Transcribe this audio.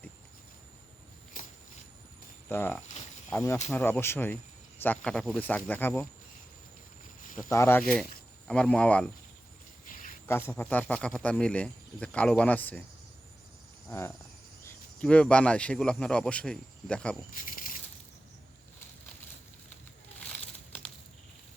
তা আমি আপনার অবশ্যই চাক কাটার পূর্বে চাক দেখাবো। তো তার আগে আমার মাওয়াল কাঁচা পাতা আর পাকা পাতা মিলে যে কালো বানাচ্ছে, কীভাবে বানায় সেগুলো আপনারা অবশ্যই দেখাবো।